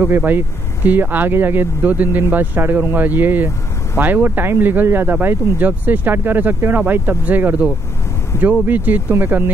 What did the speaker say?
भाई कि आगे जाके 2-3 दिन बाद स्टार्ट करूँगा ये, भाई वो टाइम निकल जाता भाई। तुम जब से स्टार्ट कर सकते हो ना भाई तब से कर दो जो भी चीज़ तुम्हें करनी।